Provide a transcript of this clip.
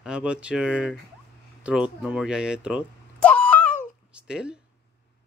How about your throat? No more yaya throat? Still?